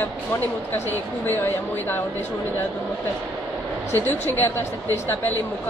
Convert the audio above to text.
Monimutkaisia kuvioja ja muita oltiin suunniteltu, mutta sitten yksinkertaistettiin sitä pelin mukaan.